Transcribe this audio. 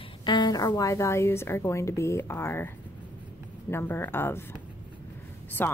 And our y values are going to be our number of songs.